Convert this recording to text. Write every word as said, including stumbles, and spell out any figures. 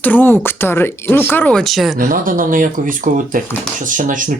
Конструктор. Ну, короче. Не треба нам ніяку військову техніку. Зараз ще почнуть.